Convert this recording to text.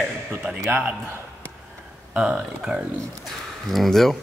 Tá ligado? Ai, Carlito. Não deu?